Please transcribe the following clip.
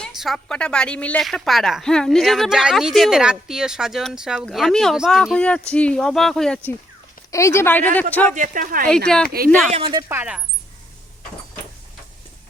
সব কটা বাড়ি মিলে একটা পাড়া। হ্যাঁ, নিজেদের মানে আত্মীয়। নিজেদের আত্মীয় স্বজন সব। আমি অবাক হয়ে যাচ্ছি, অবাক হয়ে যাচ্ছি। এই যে বাড়িটা দেখছো, যেতে হয় এইটা এইটাই আমাদের পাড়া।